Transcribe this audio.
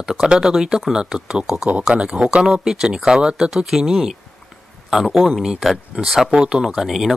体が痛くなったとかかわかんないけど、他のピッチャーに変わった時に、近江にいたサポートのがね、いな